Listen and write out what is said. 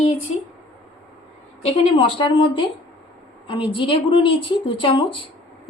নিয়েছি। এখানে মশলার মধ্যে আমি জিরে গুঁড়ো নিয়েছি 2 চামচ।